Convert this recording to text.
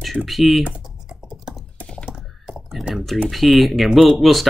2P and M3P. Again, we'll stop.